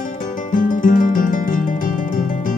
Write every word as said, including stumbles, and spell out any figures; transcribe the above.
(no speech)